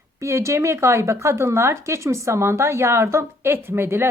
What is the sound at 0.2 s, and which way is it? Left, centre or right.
Speech, right.